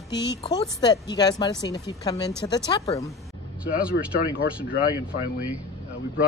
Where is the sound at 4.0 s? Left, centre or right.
Left.